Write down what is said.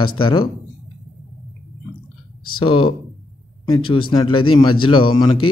చేస్తారు. సో మీరు చూసినట్లయితే ఈ మధ్యలో మనకి.